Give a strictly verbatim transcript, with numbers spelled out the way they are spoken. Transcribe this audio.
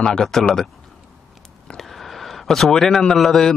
അകത്തുള്ളത്. അപ്പോൾ സൂര്യൻ എന്നുള്ളത്.